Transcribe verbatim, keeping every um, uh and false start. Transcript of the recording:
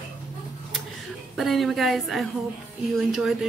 But anyway, guys, I hope you enjoyed this.